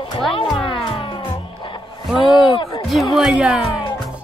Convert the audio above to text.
Voyage. Oh, du voyage.